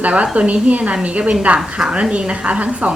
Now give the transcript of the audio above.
แต่ว่าตัวนี้ที่นานามีก็เป็นด่างขาวนั่นเองนะคะ ทั้งสอง